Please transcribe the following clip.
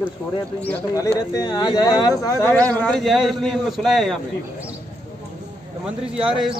सो रहे हैं तो ये खाली रहते हैं। आज आए आप साहब आए, मंत्री जी आए, इसलिए इनको सुलाया यहाँ पे। तो मंत्री जी आ रहे हैं।